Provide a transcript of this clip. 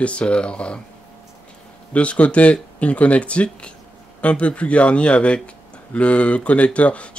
Épaisseur. De ce côté, une connectique un peu plus garnie avec le connecteur.